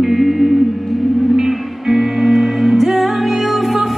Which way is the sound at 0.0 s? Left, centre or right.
Centre.